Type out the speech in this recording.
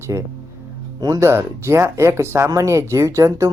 છે. ઉંદર જ્યાં એક સામાન્ય જીવજંતુ.